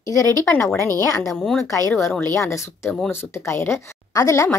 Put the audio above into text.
இதை ரெடி பண்ண உடனே அந்த 3 கயிறு வரும் இல்லையா, அந்த சுத்து 3 சுத்து கயிறு, அதில்